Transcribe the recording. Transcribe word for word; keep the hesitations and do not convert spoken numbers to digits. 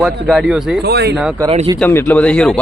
પાંચ ગાડીઓ છે ના કરણસિંહ ચમ એટલે બધા શેર.